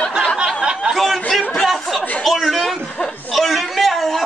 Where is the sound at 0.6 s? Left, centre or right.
Centre.